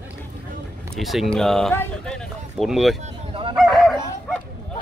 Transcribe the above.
Thí sinh 40.